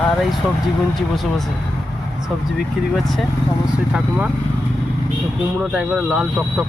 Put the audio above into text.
আর এই সবজি গুনছি বসে বসে, সবজি বিক্রি করছে অবশ্যই ঠাকুমা। তো কুমড়োটা একবারে লাল টকটক।